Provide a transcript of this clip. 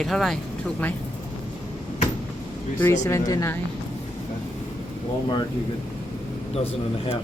เท่าไหร่ ถูกไหม 379 Walmart, you get dozen and a half.